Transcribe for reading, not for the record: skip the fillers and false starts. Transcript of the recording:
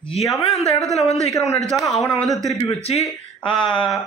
எவன் அந்த இடத்துல வந்து விக்ரம் நடித்தாலும் அவனை வந்து திருப்பி வச்சு.